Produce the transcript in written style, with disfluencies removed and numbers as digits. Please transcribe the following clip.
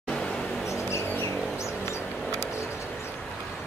(no speech)